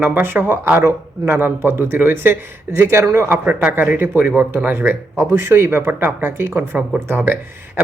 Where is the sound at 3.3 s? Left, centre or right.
Right.